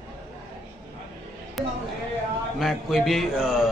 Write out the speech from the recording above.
मैं कोई भी।